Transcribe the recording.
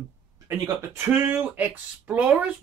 And you've got the two Explorers.